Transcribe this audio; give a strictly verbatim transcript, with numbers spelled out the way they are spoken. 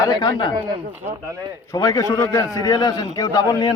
আরে খান না, সবাইকে সুযোগ দেন, সিরিয়ালে আসেন, কেউ ডাবল নিয়ে।